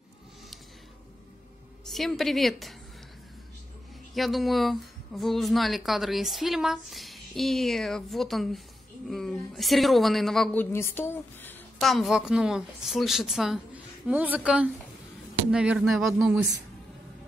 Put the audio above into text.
Всем привет! Я думаю, вы узнали кадры из фильма. И вот он, сервированный новогодний стол. Там в окно слышится музыка. Наверное, в одном из